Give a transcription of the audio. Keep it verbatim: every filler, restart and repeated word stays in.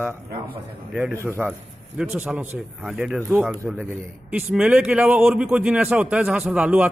डेढ़ सौ साल। डेढ़ सौ सालों से। हाँ, डेढ़ सौ साल से लग रही है। इस मेले के अलावा और भी कोई दिन ऐसा होता है जहाँ श्रद्धालु आते?